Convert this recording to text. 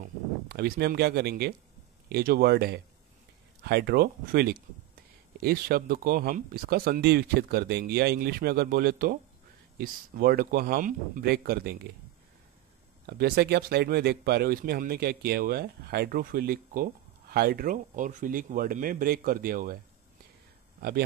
अब इसमें हम क्या करेंगे, ये जो वर्ड है हाइड्रोफिलिक, इस शब्द को हम इसका संधि विच्छेद कर देंगे, या इंग्लिश में अगर बोले तो इस वर्ड को हम ब्रेक कर देंगे। अब जैसा कि आप स्लाइड में देख पा रहे हो, इसमें हमने क्या किया हुआ है, हाइड्रोफिलिक को हाइड्रो और फिलिक वर्ड में ब्रेक कर दिया हुआ है। अब।